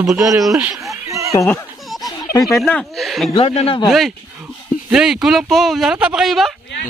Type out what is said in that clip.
Bagari. Uy, pwede na. Nag-blur na na ba? Jay! Jay, kulang po. Halata pa kayo ba?